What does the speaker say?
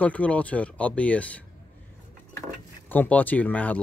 Calculateur ABS compatible مع هاد.